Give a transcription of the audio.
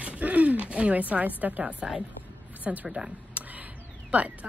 Anyway, so I stepped outside since we're done. But